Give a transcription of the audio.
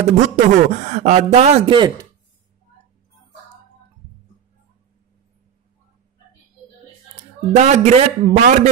अद्भुत हो। The great bird.